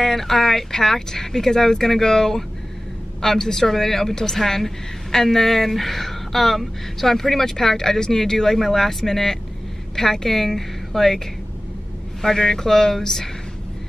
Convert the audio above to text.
And I packed because I was gonna go to the store, but they didn't open till 10. And then, so I'm pretty much packed. I just need to do like my last minute packing, like my dirty clothes.